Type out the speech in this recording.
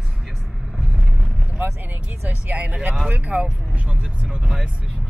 Yes. Du brauchst Energie, soll ich dir einen Red Bull kaufen? Schon 17:30 Uhr.